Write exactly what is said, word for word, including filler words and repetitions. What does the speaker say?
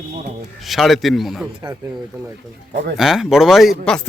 সাড়ে তিন মন হবে। হ্যাঁ বড় ভাই, পাঁচ।